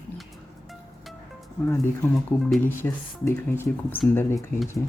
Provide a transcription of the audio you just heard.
આ દેખાવમાં ખૂબ ડિલિશિયસ દેખાય છે, ખૂબ સુંદર દેખાય છે.